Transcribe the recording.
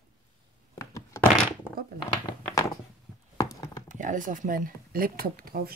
Hoppala. Hier alles auf meinen Laptop drauf.